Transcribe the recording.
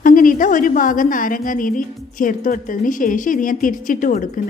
അങ്ങനെ ഇത് ഒരു ഭാഗം നാരങ്ങ നീര് ചേർത്ത് കൊടുത്തതിന് ശേഷം ഇത് ഞാൻ തിരിച്ചിട്ട് കൊടുക്കുന്നുണ്ട്.